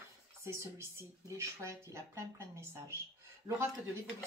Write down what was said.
C'est celui-ci. Il est chouette, il a plein plein de messages. L'oracle de l'évolution.